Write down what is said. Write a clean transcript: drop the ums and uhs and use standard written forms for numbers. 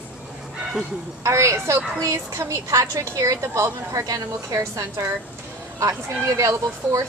All right, so please come meet Patrick here at the Baldwin Park Animal Care Center. He's going to be available 4